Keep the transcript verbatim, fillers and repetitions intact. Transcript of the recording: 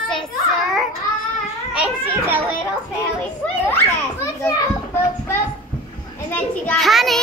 Sister, and she's a little fairy princess. And she goes, boop, boop, boop. And then she got Honey.